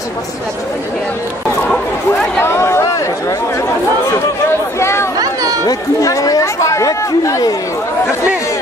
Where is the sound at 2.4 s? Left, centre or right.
Left.